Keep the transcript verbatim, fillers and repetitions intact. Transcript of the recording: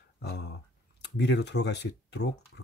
어, 미래로 돌아갈 수 있도록.